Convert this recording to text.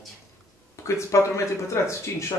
Câți 4 metri pătrați? 5, 6.